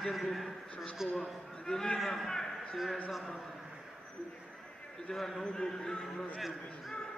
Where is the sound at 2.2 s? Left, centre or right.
Centre.